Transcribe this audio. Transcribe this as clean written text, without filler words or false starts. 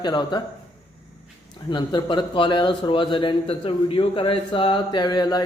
केला होता. नंतर परत कॉल यायला सुरुवात झाली आणि त्यांचा व्हिडिओ करायचा त्यावेळेला.